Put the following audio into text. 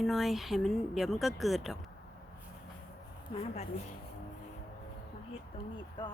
น้อยๆ ให้มัน เดี๋ยวมันก็เกิดดอก มาบัดนี้ มาเฮ็ดตรงนี้ต่อ